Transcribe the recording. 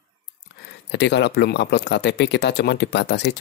Jadi kalau belum upload KTP kita cuma dibatasi.